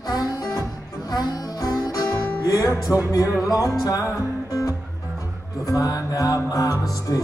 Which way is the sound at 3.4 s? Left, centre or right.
Left.